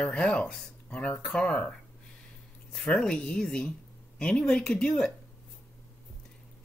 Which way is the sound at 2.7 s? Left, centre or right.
Centre.